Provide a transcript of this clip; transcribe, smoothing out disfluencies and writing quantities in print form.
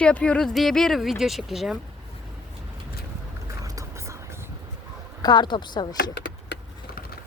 Yapıyoruz diye bir video çekeceğim. Kartopu savaşı. Kartopu savaşı.